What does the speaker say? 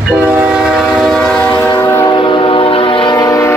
(no speech)